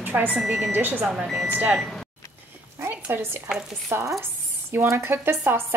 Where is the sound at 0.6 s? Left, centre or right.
Right.